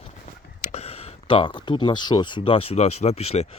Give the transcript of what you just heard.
Так, тут у нас що? Сюди, сюди, сюди пішли.